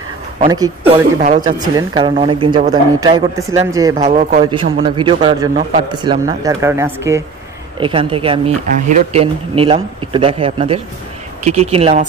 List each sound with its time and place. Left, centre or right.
0.5 s speech: centre
3.9 s speech: right